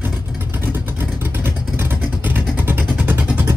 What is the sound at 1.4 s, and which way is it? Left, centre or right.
Vehicle, right.